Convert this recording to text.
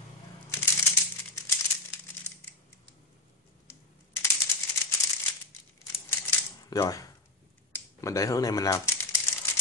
Rồi mình để hướng này mình làm.